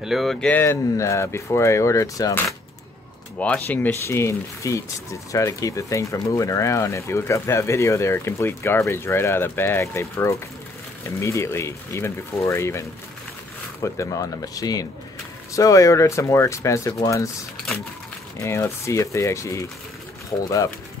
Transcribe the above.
Hello again. Before I ordered some washing machine feet to try to keep the thing from moving around. If you look up that video, they're complete garbage right out of the bag. They broke immediately, even before I even put them on the machine. So I ordered some more expensive ones, and let's see if they actually hold up.